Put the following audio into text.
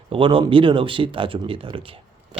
요거는 미련 없이 따줍니다. 이렇게.